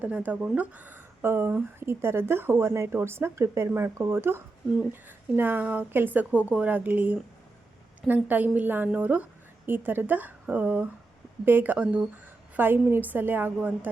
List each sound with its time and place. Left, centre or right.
0.0 s speech: centre